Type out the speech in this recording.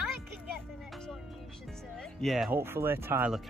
I can get the next one, you should say. Yeah, hopefully Tyler